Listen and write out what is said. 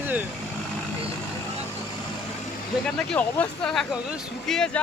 সেখানে কি অবস্থা দেখো, শুকিয়ে যা।